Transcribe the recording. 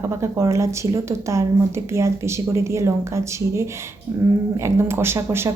পাকা করলা ছিল, তো তার মধ্যে পেঁয়াজ বেশি করে দিয়ে লঙ্কা ছিঁড়ে একদম কষা কষা।